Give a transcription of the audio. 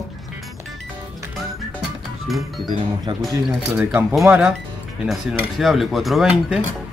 ¿Sí? Aquí tenemos la cuchilla, esto es de Campomara, en acero inoxidable 420.